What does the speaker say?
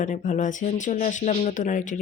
অনেক ভালো আছেন। চলে আসলাম নতুন আরেকটি।